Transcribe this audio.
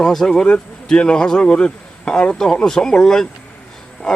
হাছা গরের, টিয়া ন হাছা গরের, আঁরার তো হনো সম্বল নাই।